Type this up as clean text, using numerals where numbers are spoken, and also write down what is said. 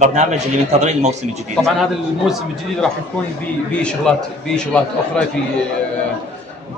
البرنامج اللي منتظرين الموسم الجديد. طبعا هذا الموسم الجديد راح يكون بشغلات أخرى في.